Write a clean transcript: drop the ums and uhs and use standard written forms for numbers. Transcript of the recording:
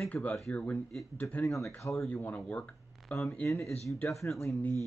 Think about here, depending on the color you want to work in, is you definitely need.